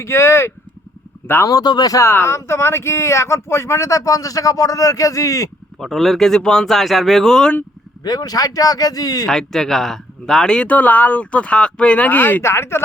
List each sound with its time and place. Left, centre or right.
0.0 s speech: left
1.5 s speech: left
2.0 s speech: left
5.8 s speech: centre
8.0 s speech: left
9.2 s speech: centre; by 12.8 s left